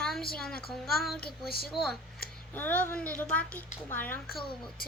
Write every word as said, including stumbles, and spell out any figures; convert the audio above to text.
다음 시간에 건강하게 보시고 여러분들도 빠삐꼬 말랑카우.